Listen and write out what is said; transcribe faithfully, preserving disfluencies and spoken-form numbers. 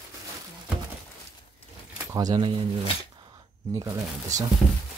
खजाना यहाँनिर निकालेर हुँदैछ।